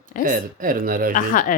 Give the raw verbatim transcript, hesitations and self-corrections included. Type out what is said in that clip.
S? R, R na razie. Aha,